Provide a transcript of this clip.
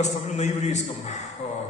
Остановлю на еврейском.